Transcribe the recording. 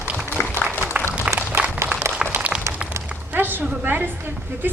1 вересня.